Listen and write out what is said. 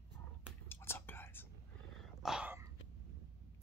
What's up, guys?